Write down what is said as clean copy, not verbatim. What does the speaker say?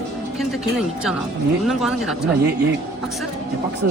근데 걔는 있잖아. 없는 거 하는 게 낫잖아. 누나 얘 박스? 얘 박스.